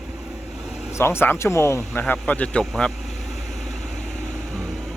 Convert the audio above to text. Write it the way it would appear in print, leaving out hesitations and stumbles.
2-3 ชั่วโมงนะครับ ก็จะจบครับ